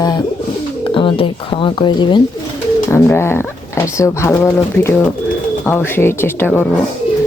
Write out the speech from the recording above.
আমাদের ক্ষমা করে দিবেন। আমরা এর চেয়েও ভালো ভালো ভিডিও অবশ্যই চেষ্টা করব।